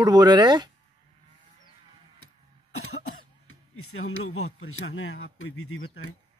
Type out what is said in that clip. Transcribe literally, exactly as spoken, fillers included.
बोल रहे। इससे हम लोग बहुत परेशान हैं, आप कोई विधि बताएं।